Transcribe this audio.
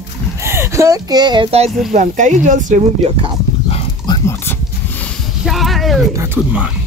Okay, entitled man, can you just remove your cap? Why not? I'm entitled man.